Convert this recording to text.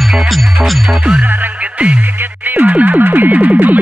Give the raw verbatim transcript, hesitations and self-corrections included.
(no speech)